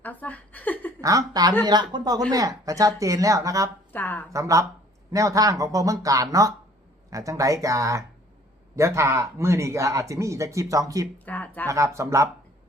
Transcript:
เอาซะ เอาตามนี้ละคุณพ่อคุณแม่ก็ชัดเจนแล้วนะครับ จ้า สำหรับแนวทางของพ่อเมืองกาญเนาะจังใดกาเดี๋ยวถ้ามือนี้ก็อาจจะมีอีกจะคลิปสองคลิป จ้าจ้า นะครับสำหรับ